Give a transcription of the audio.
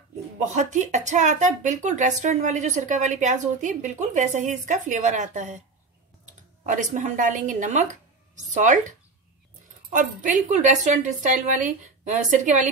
बहुत ही अच्छा आता है, बिल्कुल रेस्टोरेंट वाली जो सिरका वाली प्याज होती है बिल्कुल वैसा ही इसका फ्लेवर आता है। और इसमें हम डालेंगे नमक, सॉल्ट, और बिल्कुल रेस्टोरेंट स्टाइल वाली सिरके वाली।